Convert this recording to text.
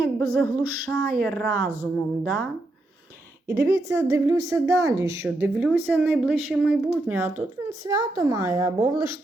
Якби заглушає разумом, да? І дивіться, дивлюся далі, що дивлюся найближче майбутнє, а тут він свято має або влаштовує.